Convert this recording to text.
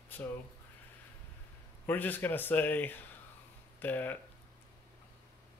So we're just going to say that.